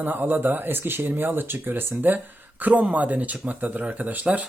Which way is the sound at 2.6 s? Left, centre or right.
Right.